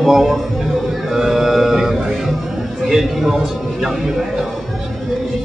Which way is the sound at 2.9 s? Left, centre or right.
Centre.